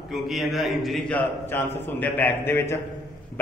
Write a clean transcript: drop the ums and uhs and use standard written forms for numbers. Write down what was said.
کیونکہ ایہدا انجری چانسز ہوندے آ بیک دے وچ۔